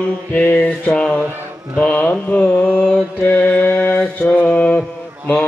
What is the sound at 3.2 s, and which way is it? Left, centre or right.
Mantra, left.